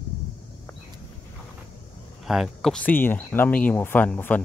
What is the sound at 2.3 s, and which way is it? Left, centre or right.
Speech, centre.